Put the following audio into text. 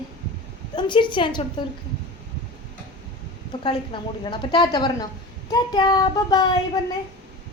ഒന്ന് ചിരിച്ചു കാണിച്ചു കൊടുത്തവർക്ക്. ഇപ്പൊ കളിക്കണ മൂടിലാണ്. അപ്പൊ ടാറ്റ പറഞ്ഞോ, ടാറ്റാ ബൈ പറഞ്ഞേ.